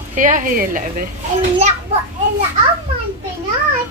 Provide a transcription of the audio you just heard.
هي اللعبة. اللعبة العاب مال البنات.